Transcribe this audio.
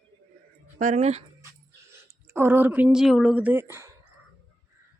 பாருங்கள், ஒரு ஒரு பிஞ்சு உழுகுது.